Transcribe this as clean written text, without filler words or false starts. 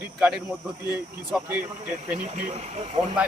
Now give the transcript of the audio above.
Credit কার্ডের মধ্য দিয়ে কৃষকের যে বেনিফিট, বন্যায়।